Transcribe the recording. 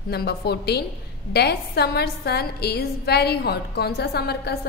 Number 14, dash summer sun is very hot. कौन सा summer का